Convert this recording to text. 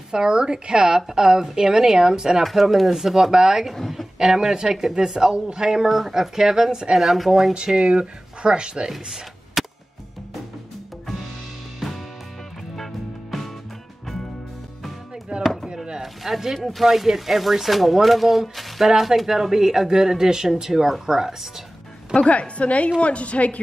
Third cup of M&Ms, and I put them in the Ziploc bag. And I'm going to take this old hammer of Kevin's and I'm going to crush these. I think that'll be good enough. I didn't probably get every single one of them, but I think that'll be a good addition to our crust. Okay, so now you want to take